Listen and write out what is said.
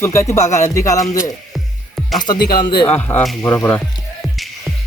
চুলকাইতে বাগানের দিকে আলাম যে, রাস্তার দিকে আলাম যে। আহ আহ, ভরা ভরা।